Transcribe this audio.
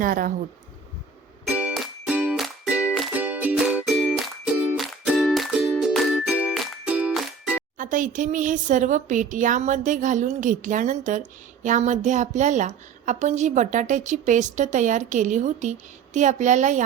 आहोत. आता इथे मी हे सर्व पीठ यामध्ये घालून घेतल्यानंतर यामध्ये आपल्याला आपण जी बटाट्याची पेस्ट तयार केली होती ती आपल्याला.